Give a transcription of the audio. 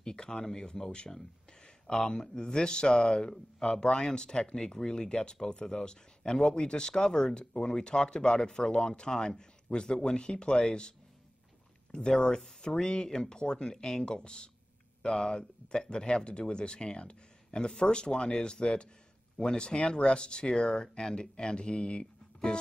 Economy of motion. Brian's technique really gets both of those. And what we discovered when we talked about it for a long time was that when he plays, there are three important angles that have to do with his hand. And the first one is that when his hand rests here and he is